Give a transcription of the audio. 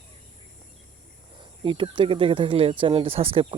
YouTube থেকে দেখে থাকলে চ্যানেলটি সাবস্ক্রাইব।